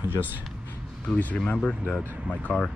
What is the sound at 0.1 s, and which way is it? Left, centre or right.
Speech, right.